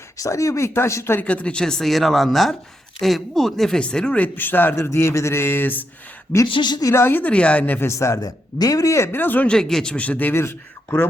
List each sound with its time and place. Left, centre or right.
0.2 s speech: left
1.2 s a woman's voice: centre
4.4 s a man's voice: left
4.8 s speech: left
6.6 s speech: left
6.8 s a man's voice: left
7.9 s speech: left
8.2 s speech: left
9.1 s a man's voice: left
9.5 s a man's voice: centre; by 11.1 s left